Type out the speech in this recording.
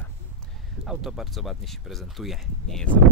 Auto bardzo ładnie się prezentuje, nie jest.